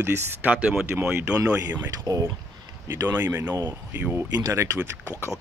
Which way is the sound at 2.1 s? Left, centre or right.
Right.